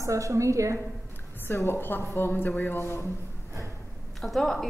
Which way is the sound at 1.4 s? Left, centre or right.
Left.